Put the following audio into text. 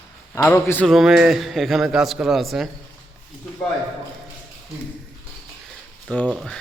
আরও কিছু রুমে এখানে কাজ করা আছে। তো।